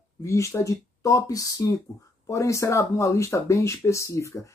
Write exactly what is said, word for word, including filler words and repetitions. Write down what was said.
Lista de top cinco, porém será uma lista bem específica.